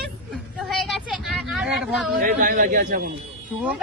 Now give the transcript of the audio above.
তো হয়ে গেছে। আর এই তো আমি বাকি আছে এখন। শুভ।